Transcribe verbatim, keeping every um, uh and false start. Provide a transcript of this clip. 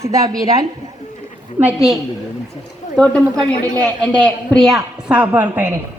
സിതാ ബീരാൻ, മറ്റ് തോട്ടുമുക്കം യൂണിറ്റിലെ എന്റെ പ്രിയ സഹപ്രവർത്തകരെ.